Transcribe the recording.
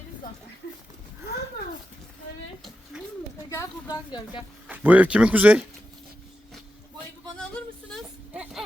Evet. Gel buradan gel gel. Bu ev kimin Kuzey? Bu evi bana alır mısınız?